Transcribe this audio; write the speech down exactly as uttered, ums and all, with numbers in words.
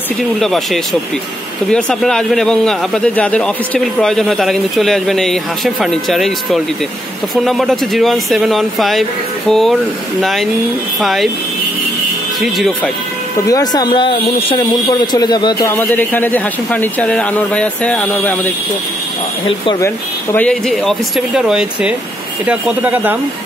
সিটির উল্টো পাশে এই শপটি। তো ভিউয়ার্স, আপনারা আসবেন এবং আপনাদের যাদের অফিস টেবিল প্রয়োজন হয় তারা কিন্তু চলে আসবেন এই হাশেম ফার্নিচার এই স্টলটিতে। তো ফোন নাম্বারটা হচ্ছে zero one seven one five four nine five three zero five. তো ভিউয়ার্স, আমরা অনুষ্ঠানের মূল পর্বে চলে যাবো। তো আমাদের এখানে যে হাশেম ফার্নিচারের আনোয়ার ভাই আছে, আনোয়ার ভাই আমাদের একটু হেল্প করবেন। তো ভাই, এই যে অফিস টেবিলটা রয়েছে, এটা কত টাকা দাম?